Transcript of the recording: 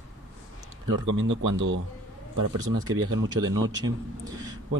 Lo recomiendo para personas que viajan mucho de noche.